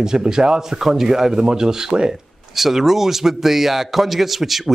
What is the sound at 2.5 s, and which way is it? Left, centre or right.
A man's voice, centre.